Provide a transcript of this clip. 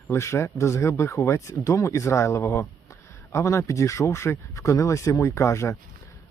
Лише до загиблих овець дому Ізраїлевого. А вона, підійшовши, вклонилася йому й каже: